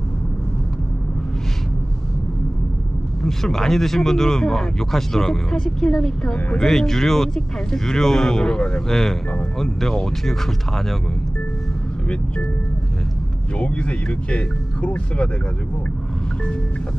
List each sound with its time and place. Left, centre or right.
3.3 s speech: centre
13.6 s speech: left